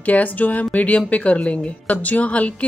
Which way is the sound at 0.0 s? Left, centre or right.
Left.